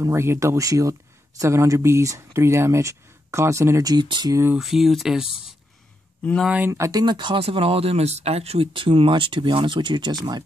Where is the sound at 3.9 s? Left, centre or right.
Right.